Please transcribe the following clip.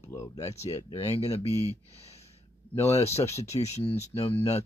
That's it. There ain't going to be no other substitutions, no nothing.